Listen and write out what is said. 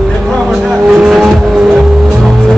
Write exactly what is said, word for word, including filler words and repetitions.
They probably not.